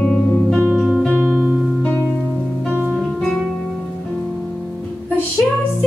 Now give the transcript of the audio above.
А счастье.